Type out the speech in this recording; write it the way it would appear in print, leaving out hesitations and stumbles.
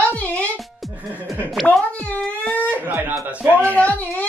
何？何？暗いな、確かに。これ何？